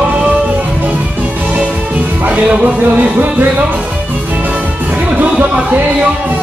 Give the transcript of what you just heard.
Para que lo gocen, lo disfruten, ¿no? Tenemos un zapateo.